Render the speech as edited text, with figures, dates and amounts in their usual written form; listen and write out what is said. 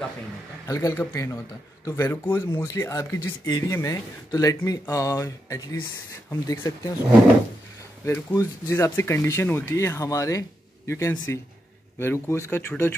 हल्का हल्का पेन होता है। तो वेरिकोज मोस्टली आपकी जिस एरिया में, तो let me at least हम देख सकते हैं उसको। वेरिकोज जिस आपसे कंडीशन होती है हमारे, you can see varicose का छोटा।